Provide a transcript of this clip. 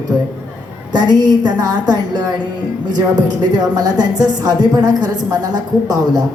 येतोय. त्यांनी त्यांना आत आणलं आणि मी जेव्हा भेटले तेव्हा मला त्यांचा साधेपणा खरंच मनाला खूप भावला.